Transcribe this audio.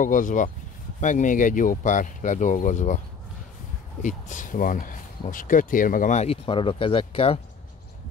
Dolgozva, meg még egy jó pár ledolgozva. Itt van most kötél, meg a már itt maradok ezekkel.